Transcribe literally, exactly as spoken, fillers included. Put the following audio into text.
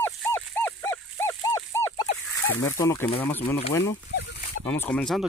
Primer tono que me da más o menos bueno. Vamos comenzando.